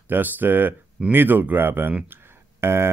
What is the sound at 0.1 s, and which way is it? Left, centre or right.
Speech, right.